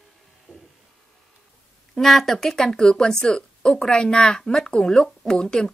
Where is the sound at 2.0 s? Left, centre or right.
Centre.